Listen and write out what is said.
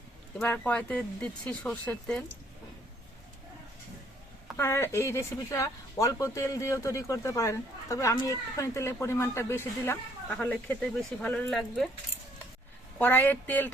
এবার কড়াইতে দিচ্ছি সর্ষের তেল। আপনারা এই রেসিপিটা অল্প তেল দিয়েও তৈরি করতে পারেন, তবে আমি একটুখানি তেলের পরিমাণটা বেশি দিলাম, তাহলে খেতে বেশি ভালো লাগবে। কড়াইয়ের তেল।